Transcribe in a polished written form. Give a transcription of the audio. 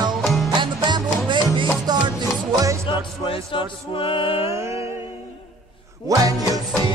And the bamboo baby start to sway, start to sway, start to sway. When you see.